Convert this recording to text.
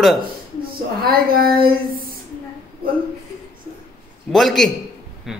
So hi guys, बोल. बोल की.